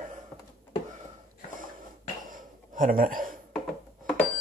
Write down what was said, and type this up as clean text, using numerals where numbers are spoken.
Wait a minute.